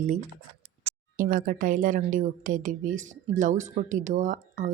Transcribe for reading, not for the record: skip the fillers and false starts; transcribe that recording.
ಇವಾಗ ಟೈಲರ್ ಅಂಗಡಿಗೆ ಹೋಗ್ತಾ ಇದ್ದೀವಿ. ಬ್ಲೌಸ್ ಕೊಟ್ಟಿದ್ದು.